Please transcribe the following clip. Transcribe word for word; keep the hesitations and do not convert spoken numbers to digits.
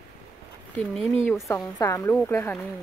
กิ่งนี้มีอยู่สองสามลูกเลยค่ะนี่